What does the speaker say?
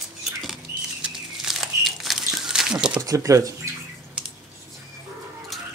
Чтобы подкреплять.